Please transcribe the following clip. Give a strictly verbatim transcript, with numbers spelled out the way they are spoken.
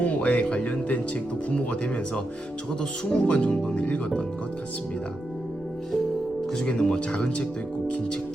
부모에 관련된 책도 부모가 되면서 적어도 스무 권 정도는 읽었던 것 같습니다. 그 중에는 뭐 작은 책도 있고 긴 책도.